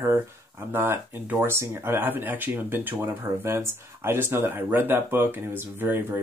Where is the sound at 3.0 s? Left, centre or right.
Right.